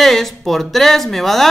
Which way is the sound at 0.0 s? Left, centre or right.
Centre.